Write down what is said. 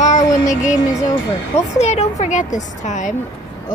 When the game is over. Hopefully I don't forget this time.